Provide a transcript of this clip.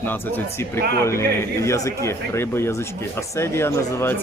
15 оці прикольні язики, риби язички. Аседія називається.